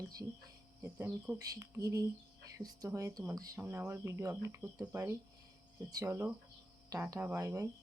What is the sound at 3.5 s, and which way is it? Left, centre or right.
Speech, right.